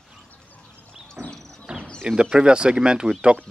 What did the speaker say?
In the previous segment, we talked